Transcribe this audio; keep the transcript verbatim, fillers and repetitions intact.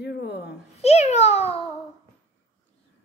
Zero. Zero.